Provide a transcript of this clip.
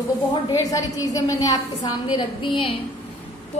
वो बहुत ढेर सारी चीज़ें मैंने आपके सामने रख दी हैं। तो।